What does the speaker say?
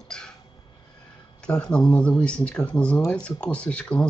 Так, нам надо выяснить, как называется косточка.